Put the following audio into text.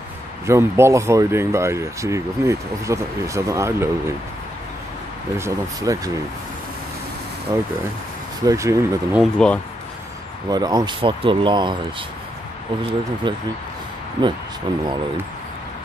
Zo'n ballengooiding bij zich, zie ik, of niet? Of is dat een uitloopriem? Is dat een flexriem? Oké, flexriem met een hond waar de angstfactor laag is. Of is het ook een flexriem? Nee, het is gewoon een normale riem.